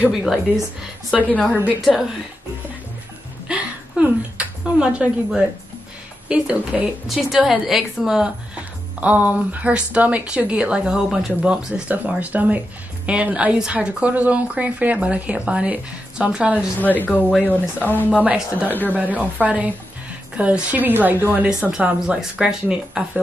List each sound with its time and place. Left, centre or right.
0.1 s a woman's voice: centre
1.5 s speech: right
1.8 s a woman's voice: centre
3.4 s a sound: centre
6.2 s speech: centre
7.1 s a woman's voice: centre
9.0 s speech: right
16.5 s a woman's voice: left
18.1 s speech: right
18.7 s a woman's voice: left
19.4 s speech: right
21.5 s speech: centre